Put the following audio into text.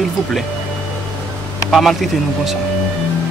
Silvouplè, pa maltrete nou konsa.